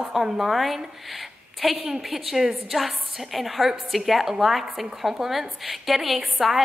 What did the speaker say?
Online, taking pictures just in hopes to get likes and compliments, getting excited.